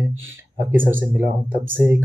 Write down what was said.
अक्की sir से मिला हूँ तब से एक।